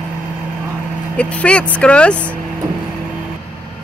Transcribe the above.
It fits, Cruz.